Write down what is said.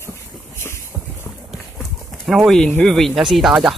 Noin hyvin ja siitä aja.